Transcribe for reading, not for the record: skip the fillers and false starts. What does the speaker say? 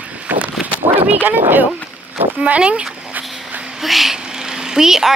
What are we gonna do? Running? Okay. We are.